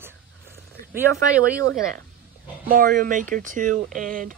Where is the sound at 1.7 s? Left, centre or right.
Right.